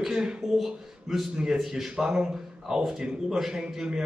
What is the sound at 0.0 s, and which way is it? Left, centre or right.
Speech, centre.